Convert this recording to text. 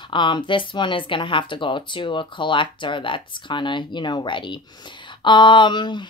This one is going to have to go to a collector that's kind of, you know, ready.